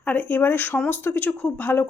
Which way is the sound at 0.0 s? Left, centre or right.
Left.